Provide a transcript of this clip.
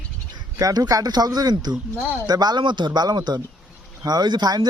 কাটু কাটু ঠকছো কিন্তু। তাই ভালো মতন, ভালো মতন। হ্যাঁ, ওই যে ফাইন।